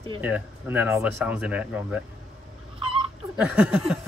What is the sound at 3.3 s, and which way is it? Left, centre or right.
Speech, centre.